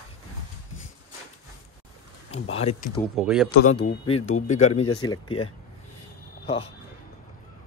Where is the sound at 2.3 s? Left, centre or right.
Left.